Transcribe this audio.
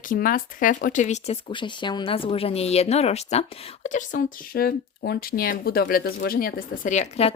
Taki must have. Oczywiście skuszę się na złożenie jednorożca, chociaż są trzy łącznie budowle do złożenia. To jest ta seria.